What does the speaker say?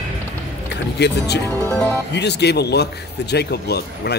God, you just gave a look, the Jacob look, when I